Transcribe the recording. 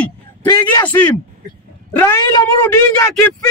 Pigia simu Raila Amolo Odinga.